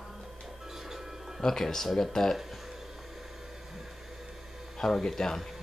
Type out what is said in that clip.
Okay, so I got that. How do I get down?